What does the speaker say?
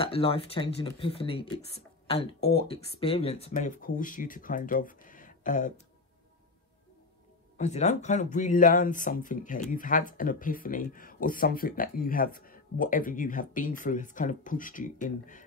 That life-changing epiphany and or experience may have caused you to kind of, I don't know, kind of relearn something here. You've had an epiphany or something that you have, whatever you have been through has kind of pushed you in